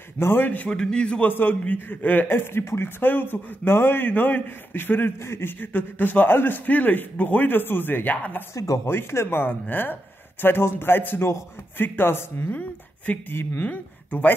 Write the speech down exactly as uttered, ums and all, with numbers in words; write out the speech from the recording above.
Nein, ich würde nie sowas sagen wie äh, F die Polizei und so. Nein, nein, ich werde, ich, das, das war alles Fehler, ich bereue das so sehr. Ja, was für Geheuchle, Mann, ne? zweitausenddreizehn noch, fick das, hm, fick die, hm? Du weißt